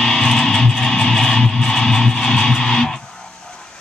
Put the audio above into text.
(no speech)